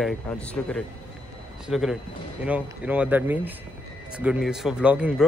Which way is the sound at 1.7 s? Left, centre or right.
Centre.